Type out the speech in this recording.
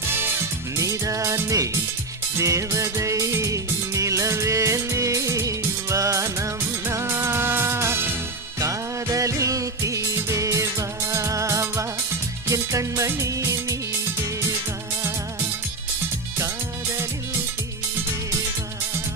நீதானே தேவதை நிலவே நீ வானம் நான் காதலில் தீவே வா வா என் கண்மணி நீயே வா காதலில் தீவே வா.